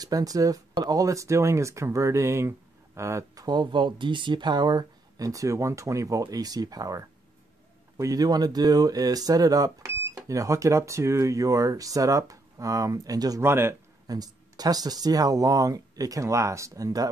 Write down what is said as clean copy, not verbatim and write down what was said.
Expensive, but all it's doing is converting 12 volt DC power into 120 volt AC power. What you do want to do is set it up, hook it up to your setup, and just run it and test to see how long it can last. And that